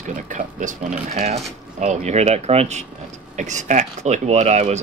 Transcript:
Gonna cut this one in half. Oh, you hear that crunch? That's exactly what I was